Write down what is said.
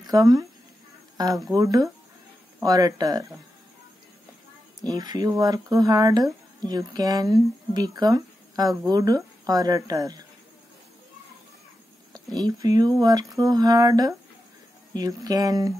Become a good orator. If you work hard, you can become a good orator. If you work hard, you can.